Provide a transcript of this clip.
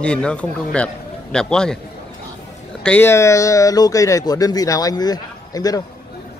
Nhìn nó không đẹp, đẹp quá nhỉ. Cái lô cây này của đơn vị nào anh biết không?